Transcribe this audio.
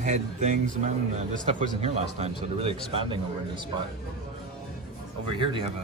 Head things, man. This stuff wasn't here last time, so they're really expanding over in this spot. Over here, they have a